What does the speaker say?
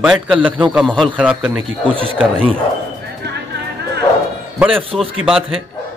बैठकर लखनऊ का माहौल खराब करने की कोशिश कर रही हैं। बड़े अफसोस की बात है।